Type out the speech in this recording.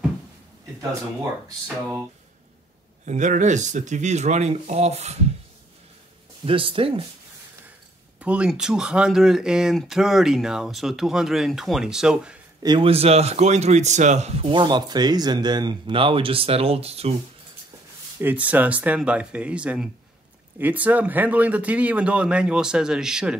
it doesn't work. So, and there it is. The TV is running off this thing, pulling 230 now, so 220. So it was going through its warm-up phase, and then now it just settled to its standby phase, and it's handling the TV even though the manual says that it shouldn't.